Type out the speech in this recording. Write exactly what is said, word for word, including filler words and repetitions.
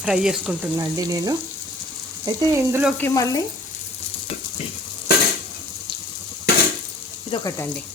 Fry చేసుకుంటున్నా అండి నేను. అయితే ఇందులోకి మళ్ళీ ఇదొకటండి.